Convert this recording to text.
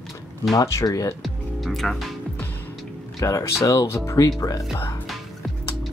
I'm not sure yet. Okay. Got ourselves a pre-prep.